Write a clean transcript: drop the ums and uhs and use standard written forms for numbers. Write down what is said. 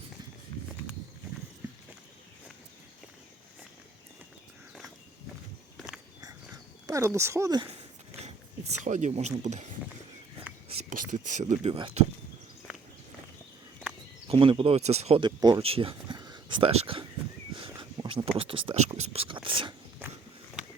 Попереду сходи. Від сходів можна буде спуститися до бювету. Кому не подобаються сходи, поруч є стежка. Можна просто стежкою спускатися.